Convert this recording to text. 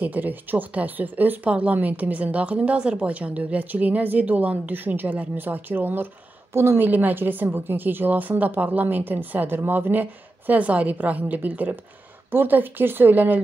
Edirik. Çox təəssüf, öz parlamentimizin daxilində Azərbaycan dövlətçiliyinə zidd olan düşüncələr müzakirə olunur. Bunu Milli Məclisin bugünkü iclasında parlamentin sədr müavini Fəzail İbrahimli bildirib. Burada fikir söylənildi.